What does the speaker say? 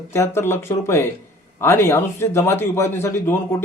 77 लक्ष रुपये आणि अनुसूचित जमाती उपाययोजनेसाठी 2 कोटी.